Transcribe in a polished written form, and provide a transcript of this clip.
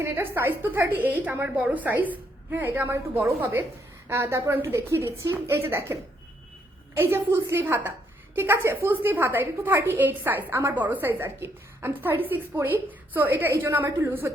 এটার সাইজ তো 38, আমার বড় সাইজ। হ্যাঁ, এটা আমার একটু বড় হবে। তারপর আমি একটু দেখিয়ে দিচ্ছি। এই যে দেখেন, এই যে ফুল স্লিভ হাতা, ঠিক আছে? ফুল স্লিভ হাতা, এটা একটু 38 সাইজ, আমার বড় সাইজ আর কি। আমি 36 পরি, সো এটা এই জন্য আমার একটু লুজ হচ্ছে।